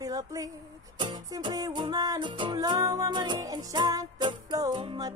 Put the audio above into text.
Bleak. Simply woman who love money and shine the flow. My